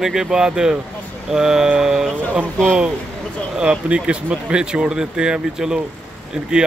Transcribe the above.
के बाद हमको अपनी किस्मत पे छोड़ देते हैं भी चलो इनकी।